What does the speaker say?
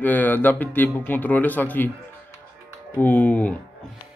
Adaptei pro controle, só que o.